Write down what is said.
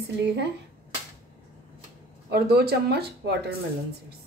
ली है और 2 चम्मच वाटरमेलन सीड्स।